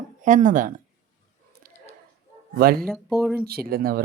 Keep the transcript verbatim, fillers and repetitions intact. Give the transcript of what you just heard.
എന്നതാണ്. വല്ലപ്പോഴും ചെല്ലുന്നവർ.